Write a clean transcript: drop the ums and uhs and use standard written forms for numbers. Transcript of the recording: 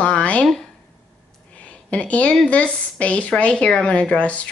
Line. And in this space right here, I'm going to draw a